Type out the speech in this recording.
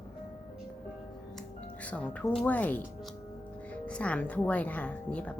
สองถ้วย สามถ้วยนะคะนี่แบบ